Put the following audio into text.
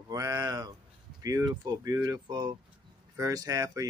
Around. Beautiful, beautiful first half of